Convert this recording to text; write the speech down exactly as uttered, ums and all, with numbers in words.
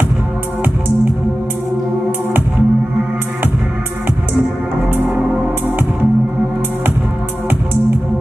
(no speech)